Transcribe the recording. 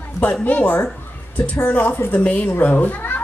But more to turn off of the main road.